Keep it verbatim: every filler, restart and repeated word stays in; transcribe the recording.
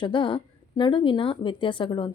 ನಡುವಿನ ವ್ಯತ್ಯಾಸಗಳು.